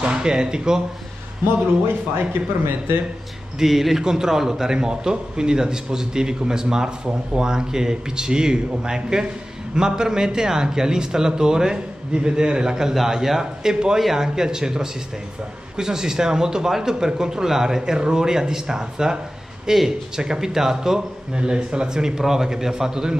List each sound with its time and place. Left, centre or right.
0.0 s a man's voice: right
2.1 s speech: right
3.5 s a man's voice: centre
21.3 s a man's voice: right